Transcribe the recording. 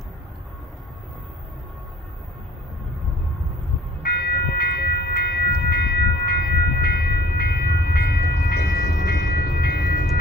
(no speech)